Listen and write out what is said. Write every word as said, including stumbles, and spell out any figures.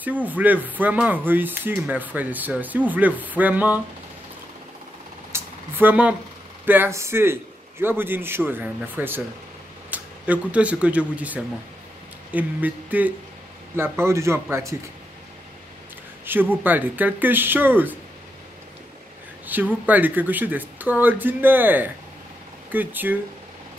Si vous voulez vraiment réussir, mes frères et sœurs, si vous voulez vraiment, vraiment percer, je vais vous dire une chose, hein, mes frères et sœurs. Écoutez ce que Dieu vous dit seulement et mettez la parole de Dieu en pratique. Je vous parle de quelque chose. Je vous parle de quelque chose d'extraordinaire que Dieu